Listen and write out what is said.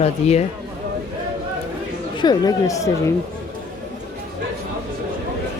Diye. Şöyle göstereyim.